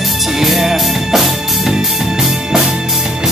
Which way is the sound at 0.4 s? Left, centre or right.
Centre.